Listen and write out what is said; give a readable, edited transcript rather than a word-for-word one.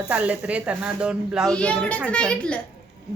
चालले तर येताना दोन ब्लाऊज वगैरे छान छान. घेतलं.